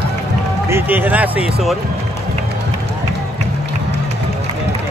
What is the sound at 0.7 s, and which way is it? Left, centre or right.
Speech, centre.